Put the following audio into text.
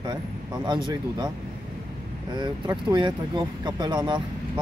Pan Andrzej Duda traktuje tego kapelana